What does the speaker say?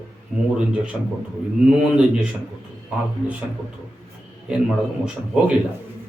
ಮೂರು ಇಂಜೆಕ್ಷನ್ ಕೊಟ್ಟರು, ಇನ್ನೂ ಒಂದು ಇಂಜೆಕ್ಷನ್ ಕೊಟ್ಟರು, ನಾಲ್ಕು ಇಂಜೆಕ್ಷನ್ ಕೊಟ್ಟರು. ಏನು ಮಾಡಿದ್ರು ಮೋಷನ್ ಹೋಗಲಿಲ್ಲ.